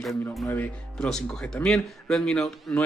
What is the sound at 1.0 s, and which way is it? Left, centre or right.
Speech, centre.